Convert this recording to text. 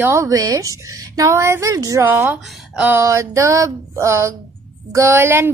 Your wish. Now I will draw the girl and